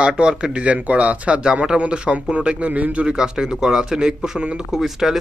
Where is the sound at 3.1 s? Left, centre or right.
Centre.